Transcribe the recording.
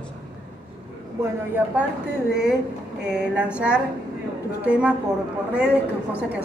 Bueno, y aparte de lanzar tus temas por redes, que cosa que